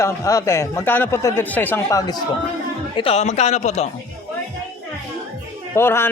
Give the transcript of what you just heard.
Ate, magkano po to dito sa isang pagis ko? Ito, magkano po to? 400.